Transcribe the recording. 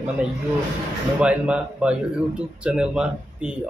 माने यो मोबाइलमा वा यो युट्युब च्यानलमा ती।